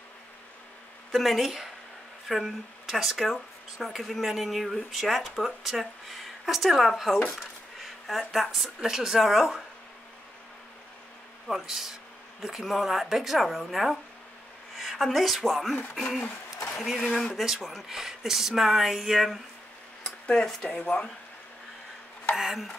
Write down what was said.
The Mini from Tesco. It's not giving me any new roots yet, but I still have hope. That's little Zorro. Well, it's looking more like Big Zorro now. And this one, if you remember this one, this is my birthday one.